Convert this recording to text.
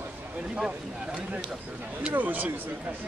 You know who sees that.